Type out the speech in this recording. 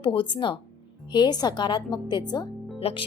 पोहोचणं हे सकारात्मकतेचं लक्षण.